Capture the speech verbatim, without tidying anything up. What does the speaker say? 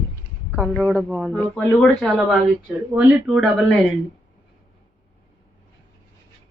Colour కూడా బాగుంది. పళ్ళు కూడా చాలా బాగా ఇచ్చాడు. Only two double nine అండి.